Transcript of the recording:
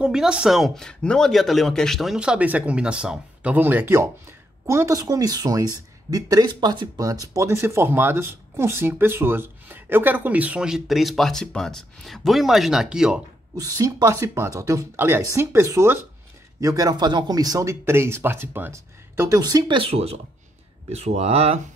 Combinação. Não adianta ler uma questão e não saber se é combinação. Então vamos ler aqui, ó. Quantas comissões de 3 participantes podem ser formadas com 5 pessoas? Eu quero comissões de 3 participantes. Vamos imaginar aqui, ó, os 5 participantes. Ó. Tenho, aliás, 5 pessoas e eu quero fazer uma comissão de 3 participantes. Então, tenho 5 pessoas, ó. Pessoa A,